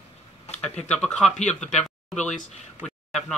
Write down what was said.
I picked up a copy of the Beverly Hillbillies, which I have not.